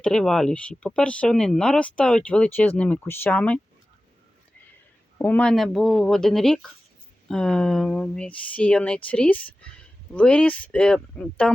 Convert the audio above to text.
Витриваліші. По-перше, вони наростають величезними кущами. У мене був один рік сіянець ріс, виріс, там.